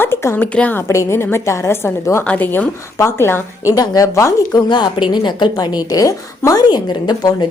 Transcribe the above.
மாத்தி காமிக்கிறேன் அப்படின்னு நம்ம தாரா சொன்னதும் அதையும் பார்க்கலாம், இந்தாங்க வாங்கிக்கோங்க அப்படின்னு நக்கல் பண்ணிட்டு மாறி அங்கிருந்து போனது.